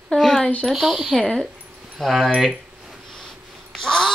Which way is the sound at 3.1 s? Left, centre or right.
Centre.